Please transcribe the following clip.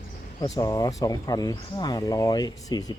พ.ศ. 2540